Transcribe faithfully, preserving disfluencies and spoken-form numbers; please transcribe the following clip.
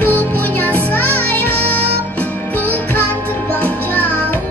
Ku punya sayap, ku kan terbang jauh.